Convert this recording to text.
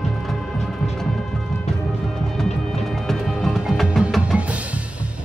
(no speech)